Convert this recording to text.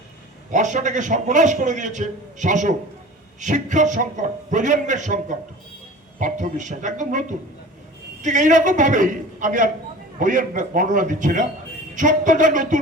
ভরসাটাকে সর্বনাশ করে দিয়েছে শাসক। শিক্ষার সংকট, প্রজন্মের সংকট, পার্থ বিশ্বাস একদম নতুন। ঠিক এইরকম ভাবেই আমি আর বইয়ের বর্ণনা দিচ্ছি না, 14টা নতুন।